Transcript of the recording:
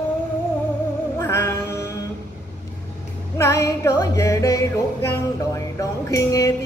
Hàng. Nay trở về đây ruột gan đòi đón khi nghe.